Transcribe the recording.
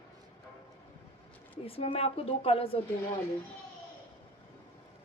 इसमें मैं आपको दो कलर्स और देने वाली हूँ।